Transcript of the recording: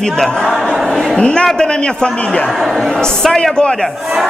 Vida, nada na minha família. Sai agora.